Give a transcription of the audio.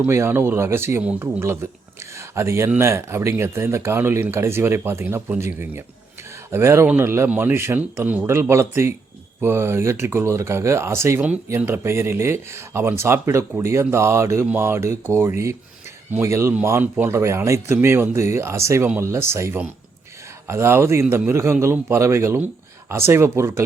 கூர்மையான ஒரு ரகசியம் ஒன்று உள்ளது. அது என்ன அப்படிங்கிறத இந்த காணொலியின் கடைசி வரை பார்த்தீங்கன்னா புரிஞ்சுக்குவீங்க. அது வேறு ஒன்றும் இல்லை, மனுஷன் தன் உடல் பலத்தை ஏற்றிக்கொள்வதற்காக அசைவம் என்ற பெயரிலே அவன் சாப்பிடக்கூடிய அந்த ஆடு, மாடு, கோழி, முயல், மான் போன்றவை அனைத்துமே அசைவம் அல்ல, சைவம். அதாவது இந்த மிருகங்களும் பறவைகளும் அசைவ பொருட்களை.